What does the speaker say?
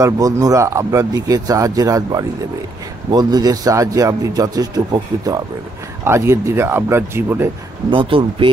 বন্ধুরা আপনার দিকে সাহায্যের হাত বাড়িয়ে দেবে। বন্ধুদের সাহায্যে আপনি যথেষ্ট উপকৃত হবেন। আজকের দিনে আপনার জীবনে নতুন।